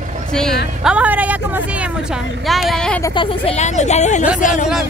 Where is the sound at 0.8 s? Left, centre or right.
Centre.